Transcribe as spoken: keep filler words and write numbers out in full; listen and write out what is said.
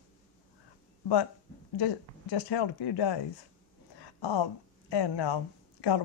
But just, just held a few days, uh, and uh, got.